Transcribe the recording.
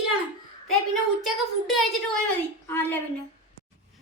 പിന്നെ ഉച്ചക്ക് ഫുഡ് കഴിച്ചിട്ട് പോയാൽ മതി. ആ, അല്ല പിന്നെ.